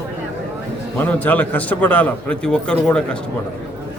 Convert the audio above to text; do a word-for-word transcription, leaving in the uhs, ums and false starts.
మనం చాలా కష్టపడాలా, ప్రతి ఒక్కరు కూడా కష్టపడాలి.